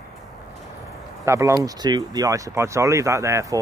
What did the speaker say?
That belongs to the isopod, so I'll leave that there for